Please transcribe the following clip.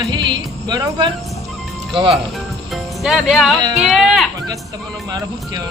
નહીં, બરોબર? કવા. તે બે આવો કે. ભગત, તમને મારે શું કહેવાનું?